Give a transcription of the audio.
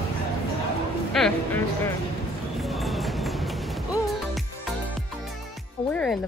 Ooh. We're in the